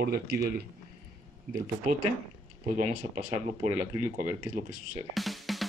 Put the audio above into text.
Borde aquí del popote, pues vamos a pasarlo por el acrílico a ver qué es lo que sucede.